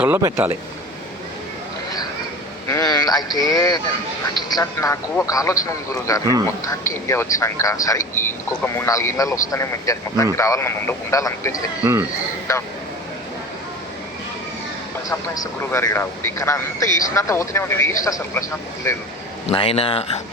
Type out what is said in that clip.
పెట్టాలి. అయితే నాకు ఇట్లా నాకు ఒక ఆలోచన ఉంది గురువు గారు. మొత్తానికి ఇండియా వచ్చినాక సరే ఇంకొక 3-4 ఏళ్ళలో వస్తానేమో ఇండియాకి, మొత్తానికి రావాలని ఉండాలనిపించింది. సంపాదిస్తా గురువు గారు ఇక్కడ ఉండి, కానీ అంత చేసినంత పోతూనే ఉంది, వేస్ట్ అసలు, ప్రశాంతత లేదు. నాయనా.